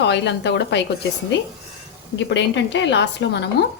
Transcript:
Oil అంతా కూడా పైకి వచ్చేసింది. ఇప్పుడు ఏంటంటే లాస్ట్లో మనము